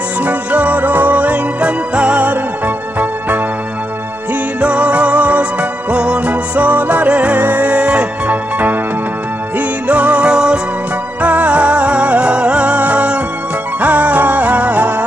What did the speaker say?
Su lloro en cantar y los consolaré y los.